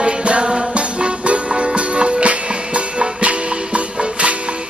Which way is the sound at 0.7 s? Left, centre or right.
Right.